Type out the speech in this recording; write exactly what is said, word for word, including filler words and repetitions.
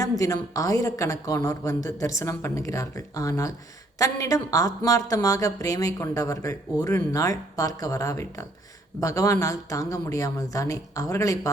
தினம் ஆயிரக்கணக்கானோர் வந்து தரிசனம் பண்ணுகிறார்கள். ஆனால் தன்னிடம் ஆத்மார்த்தமாக பிரேமை கொண்டவர்கள் ஒரு நாள் பார்க்க வராவிட்டால் பகவானால் தாங்க முடியாமல் தானே அவர்களை.